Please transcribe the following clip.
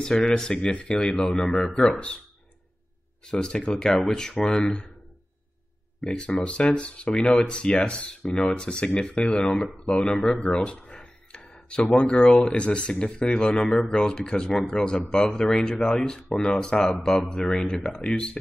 Considered a significantly low number of girls. So let's take a look at which one makes the most sense. So we know it's yes. We know it's a significantly low number of girls. So one girl is a significantly low number of girls because one girl is above the range of values. Well, no, it's not above the range of values.